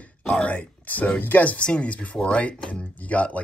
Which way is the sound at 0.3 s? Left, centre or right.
Left.